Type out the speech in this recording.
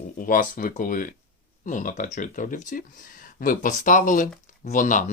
У вас ви коли, ну, натачуєте олівці, ви поставили, вона.